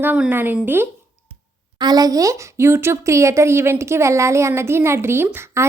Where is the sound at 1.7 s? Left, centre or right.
Right.